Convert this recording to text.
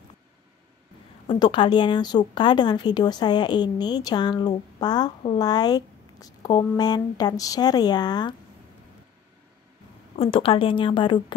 Untuk kalian yang suka dengan video saya ini, jangan lupa like, komen, dan share ya. Untuk kalian yang baru